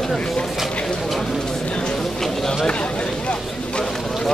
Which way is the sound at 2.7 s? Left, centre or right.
Left.